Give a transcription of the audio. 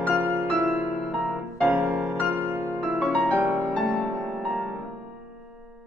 (no speech)